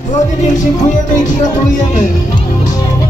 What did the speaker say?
Władimir, dziękujemy i gratulujemy.